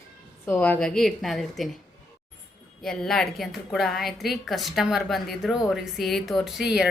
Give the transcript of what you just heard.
So ಹಾಗಾಗಿ ಹಿಟ್ಟು ನಾದಿಡ್ತೀನಿ. ಎಲ್ಲ ಅಡುಗೆ ಅಂತೂ ಕೂಡ ಆಯ್ತು ರೀ. ಕಸ್ಟಮರ್ ಬಂದಿದ್ದರು, ಅವ್ರಿಗೆ ಸೀರೆ ತೋರಿಸಿ.